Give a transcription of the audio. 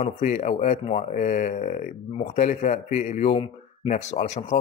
في أوقات مختلفة في اليوم نفسه علشان خاطر.